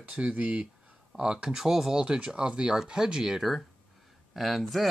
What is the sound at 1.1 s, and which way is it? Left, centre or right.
Speech, centre.